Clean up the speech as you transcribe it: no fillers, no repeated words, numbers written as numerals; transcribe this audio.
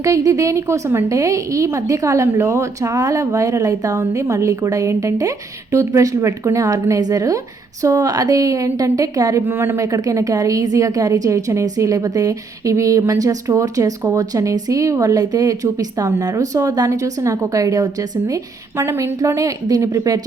ఇంకా ఇది దేనికోసం అంటే ఈ మధ్యకాలంలో చాలా వైరల్ అవుతూ ఉంది మళ్ళీ కూడా ఏంటంటే టూత్ బ్రష్లు పెట్టుకునే ఆర్గనైజరు. సో అదే ఏంటంటే మనం ఎక్కడికైనా ఈజీగా క్యారీ చేయొచ్చు అనేసి, లేకపోతే ఇవి మంచిగా స్టోర్ చేసుకోవచ్చు అనేసి వాళ్ళైతే చూపిస్తూ ఉన్నారు. సో దాన్ని చూసి నాకు ఒక ఐడియా వచ్చేసింది, మనం ఇంట్లోనే దీన్ని ప్రిపేర్.